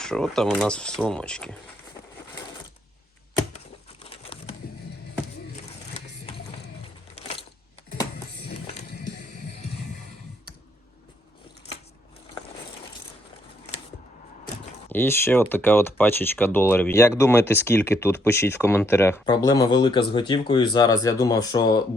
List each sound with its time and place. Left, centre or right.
0.0 s speech: centre
4.0 s a sound: left
7.2 s coin: left
14.8 s speech: centre